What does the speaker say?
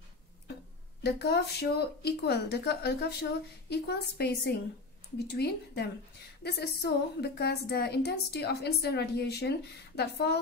The curve show equal spacing between them. This is so because the intensity of incident radiation that falls